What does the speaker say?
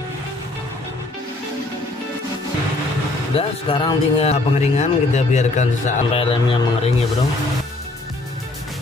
Udah, sekarang tinggal pengeringan, kita biarkan sesaat sampai lemnya mengering ya bro.